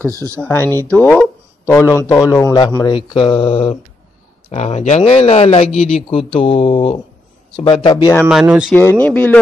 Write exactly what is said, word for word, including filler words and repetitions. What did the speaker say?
Kesusahan itu, tolong-tolonglah mereka. Ha, janganlah lagi dikutuk. Sebab tabiat manusia ni bila